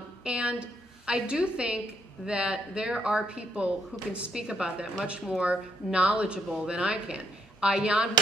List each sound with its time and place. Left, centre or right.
0.2 s a woman's voice: centre